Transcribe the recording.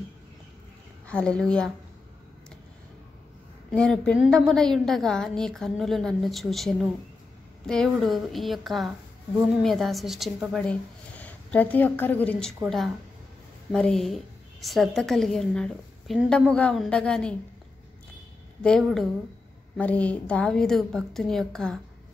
హల్లెలూయా. నేను పిండమునయుండగా నీ కన్నులు నన్ను చూచెను. దేవుడు ఈ యొక్క భూమి మీద సృష్టింపబడే ప్రతి ఒక్కరి గురించి కూడా మరి శ్రద్ధ కలిగి ఉన్నాడు. పిండముగా ఉండగానే దేవుడు మరి దావీదు భక్తుని యొక్క